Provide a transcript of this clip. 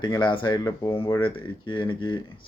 ആ സൈഡിൽ പോകുമ്പോഴത്തേക്ക് എനിക്ക്.